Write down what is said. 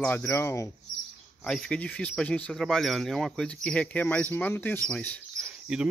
Ladrão. Aí fica difícil pra gente estar trabalhando. É uma coisa que requer mais manutenções. E do